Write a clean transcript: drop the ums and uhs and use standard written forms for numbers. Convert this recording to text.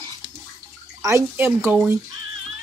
I am going.